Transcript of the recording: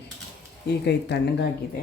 ಈಗ ಇದು ತಣ್ಣಗಾಗಿದೆ.